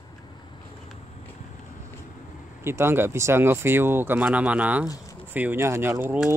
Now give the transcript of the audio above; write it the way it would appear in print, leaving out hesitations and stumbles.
Kita nggak bisa nge-view kemana-mana, view-nya hanya lurus.